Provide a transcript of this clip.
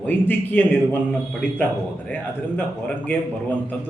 ವೈದ್ಯಕೀಯ ನೆರವನ್ನು ಪಡಿತಾ ಹೋದರೆ ಅದರಿಂದ ಹೊರಗೆ ಬರುವಂಥದ್ದು.